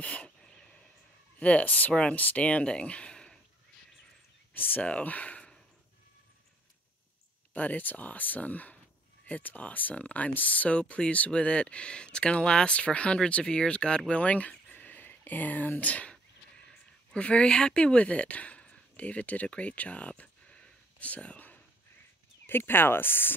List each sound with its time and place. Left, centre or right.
0.0 s a sound: left
1.4 s speech: left
4.6 s speech: left
7.5 s speech: left
22.5 s speech: left